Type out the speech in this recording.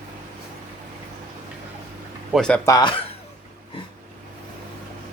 โอ้ยแสบตา